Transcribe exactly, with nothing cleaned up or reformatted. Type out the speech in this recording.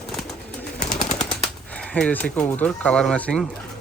এই যে সেই কবুতর, কালার ম্যাচিং।